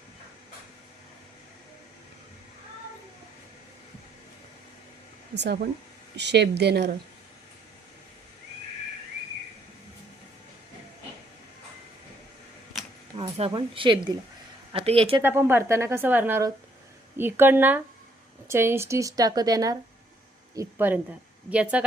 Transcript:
असं आपण शेप देणार आहोत. असा आपण शेप दिला. आता याच्यात आपण भरताना कसं भरणार आहोत, इकडनं चैन स्टिच टाकत येणार इथपर्यंत. याचा.